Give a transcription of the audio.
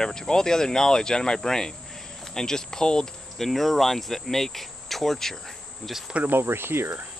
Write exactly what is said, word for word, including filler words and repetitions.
Took all the other knowledge out of my brain and just pulled the neurons that make torture and just put them over here.